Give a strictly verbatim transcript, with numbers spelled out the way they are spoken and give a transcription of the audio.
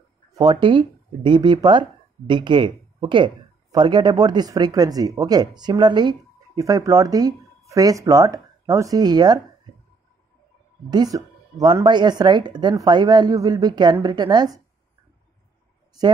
forty decibels per decade. Okay, forget about this frequency. Okay, similarly, if I plot the phase plot, now see here, this one by s, right, then phi value will be can be written as same.